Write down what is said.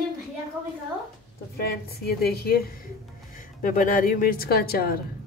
भैया को भी कहो। तो फ्रेंड्स ये देखिए मैं बना रही हूँ मिर्च का अचार।